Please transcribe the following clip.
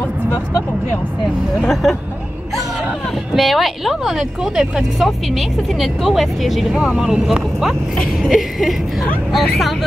On se divorce pas pour vrai, on s'aime, là. Mais ouais, là, on est dans notre cours de production filmique. Ça, c'est notre cours où est-ce que j'ai vraiment mal au bras. Pourquoi? On s'en va.